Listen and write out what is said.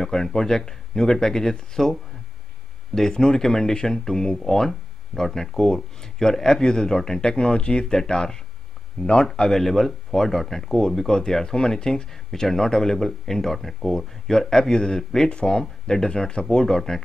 Your current project, NuGet packages, so there is no recommendation to move on .NET Core. Your app uses .NET technologies that are not available for .NET Core because there are so many things which are not available in .NET Core. Your app uses a platform that does not support .NET.